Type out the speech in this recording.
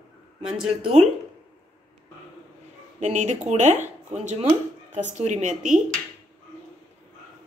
மஞ்சள் தூள், தென் இது கூட கொஞ்சமாக கஸ்தூரி மேத்தி.